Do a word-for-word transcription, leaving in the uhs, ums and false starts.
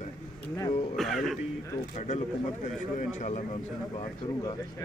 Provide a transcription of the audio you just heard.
तो रॉयल्टी तो फेडरल हुकूमत का इशू है, इंशाल्लाह मैं उनसे भी बात करूँगा।